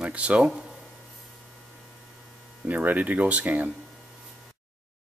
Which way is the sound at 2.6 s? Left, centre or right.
Right.